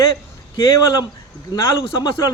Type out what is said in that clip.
కేవలం 4 సంవత్సరాలు.